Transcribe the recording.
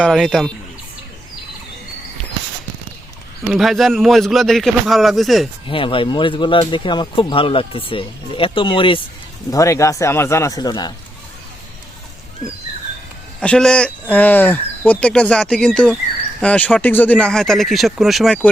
চারা নিতাম। ভাইজান, মরিচগুলো দেখে কি আপনার ভালো লাগতেছে? হ্যাঁ ভাই, মরিচগুলো দেখে আমার খুব ভালো লাগতেছে। এত মরিচ ধরে গাছে আমার জানা ছিল না। আসলে প্রত্যেকটা জাতি কিন্তু সঠিক যদি না হয় তাহলে কৃষক কোনো সময়।